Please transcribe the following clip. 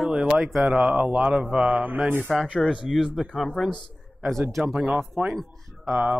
Really like that a lot of manufacturers use the conference as a jumping off point.